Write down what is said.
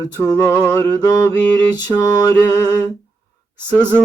Kuytularda bir çare.